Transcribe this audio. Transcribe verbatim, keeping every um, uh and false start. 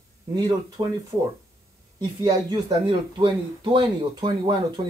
Needle twenty-four. If I use the needle twenty, twenty or twenty-one or twenty.